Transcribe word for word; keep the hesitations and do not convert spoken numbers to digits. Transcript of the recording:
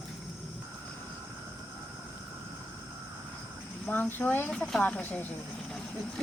মাংস হয়ে গেছে, কাঠও শেষ হয়ে গেছে।